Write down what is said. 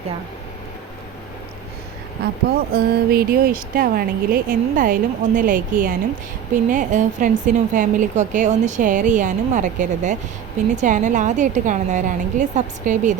അപ്പോൾ വീഡിയോ ഇഷ്ടമാവുകയാണെങ്കിൽ എന്തായാലും ഒന്ന് ലൈക്ക് ചെയ്യാനും പിന്നെ ഫ്രണ്ട്സിനും ഫാമിലിക്കൊക്കെ ഒന്ന് ഷെയർ ചെയ്യാനും മറക്കരുത്. പിന്നെ ചാനൽ ആദ്യമായിട്ട് കാണുന്നവരാണെങ്കിൽ സബ്സ്ക്രൈബ് ചെയ്ത്.